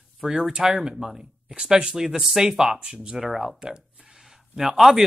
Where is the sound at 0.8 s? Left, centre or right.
Centre.